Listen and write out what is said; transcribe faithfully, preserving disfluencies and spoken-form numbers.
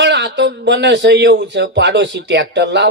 આ તો બને છે એવું છે, પાડોશી ટ્રેક્ટર લાવ.